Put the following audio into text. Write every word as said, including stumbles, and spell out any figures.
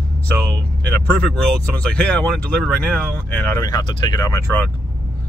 So in a perfect world, someone's like, hey, I want it delivered right now, and I don't even have to take it out of my truck.